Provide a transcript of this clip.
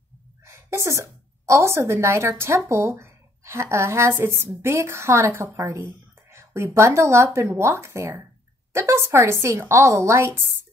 This is also the night our temple has its big Hanukkah party. We bundle up and walk there. The best part is seeing all the lights.